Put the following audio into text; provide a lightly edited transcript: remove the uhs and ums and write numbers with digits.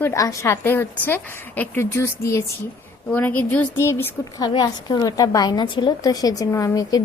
আর সাথে হচ্ছে একটু জুস দিয়েছি। ও নাকি জুস দিয়ে বিস্কুট খাবে, আজকে ওর ওটা বায়না ছিল, তো সেজন্য আমি ওকে।